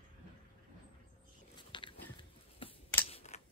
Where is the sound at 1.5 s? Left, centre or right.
Centre.